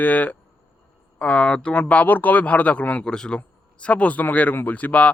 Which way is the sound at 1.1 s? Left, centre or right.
Left.